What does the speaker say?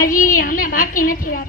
હજી અમે બાકી નથી રાખતા.